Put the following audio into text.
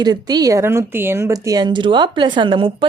1285 ரூபா ப்ளஸ் அந்த 30.